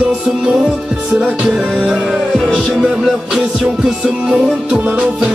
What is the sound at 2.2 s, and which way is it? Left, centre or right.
Music, centre.